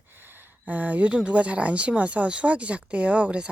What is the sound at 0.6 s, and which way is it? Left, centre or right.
Speech, right.